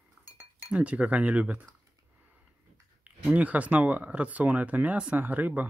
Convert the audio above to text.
Видите, как они любят. У них основа рациона это мясо, рыба,